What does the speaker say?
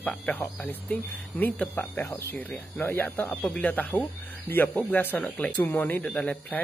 Tepak pihok Palestin, ni tepak pihok Syria. Nok royak tu apabilo tahu, dio pun beraso nok kelik. Semuo ni duk dale plan.